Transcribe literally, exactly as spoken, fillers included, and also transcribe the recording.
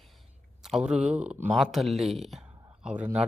ಅವರು ಮಾತಲ್ಲಿ, ಅವರ.